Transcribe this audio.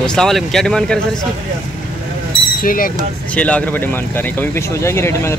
अस्सलाम वालेकुम, क्या डिमांड करें सर इसकी? 6 लाख। 6 लाख रुपए डिमांड कर रहे हैं। कमी पेश हो जाएगी रेट में अगर।